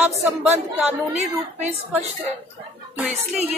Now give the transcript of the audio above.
संबंध कानूनी रूप में स्पष्ट है, तो इसलिए ये।